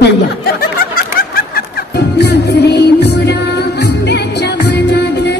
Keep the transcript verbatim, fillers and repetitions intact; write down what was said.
पहिला. नाच रे मोरा आंब्याच्या वनात.